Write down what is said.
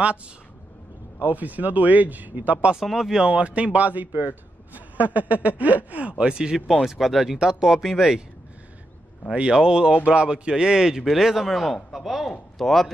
Matos, a oficina do Ed. E tá passando um avião, acho que tem base aí perto. Olha esse jipão, esse quadradinho tá top, hein, velho. Aí, ó o brabo aqui, ó. E aí, Ed, beleza, meu irmão? Tá bom? Top.